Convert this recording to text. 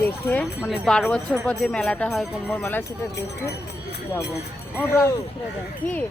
দেখে, মানে 12 বছর পর যে মেলাটা হয় কুম্ভ মেলা, সেটা দেখে যাবো। ও কি?